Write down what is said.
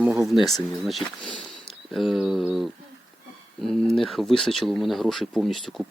Мого внесення. Значить, не вистачило в мене грошей повністю купити.